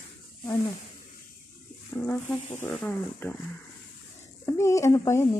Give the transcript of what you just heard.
Ano? Wala akong pakiramdam. May ano pa yan eh.